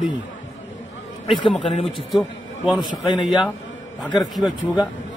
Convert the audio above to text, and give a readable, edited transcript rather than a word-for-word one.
Dhan yihin, cid ka maqanina ma jirto. Waanu shaqaynayaa, waxgaradkii baa jooga.